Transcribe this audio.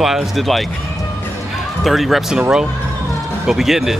I just did like 30 reps in a row, but we getting it.